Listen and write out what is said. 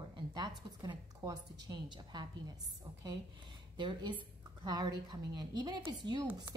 And that's what's going to cause the change of happiness, okay? There is clarity coming in. Even if it's you.